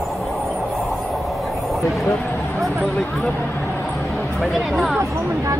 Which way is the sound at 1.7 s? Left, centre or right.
Centre.